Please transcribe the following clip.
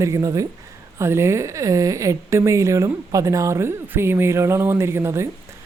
വന്നിരിക്കുന്നത്. അതിൽ 8 മെയിലുകളും 16 ഫീമെയിലുകളാണ് വന്നിരിക്കുന്നത്.